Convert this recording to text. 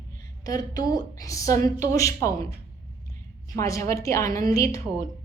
तर तू संतोष पाहून, माझ्यावरती आनंदित होऊन.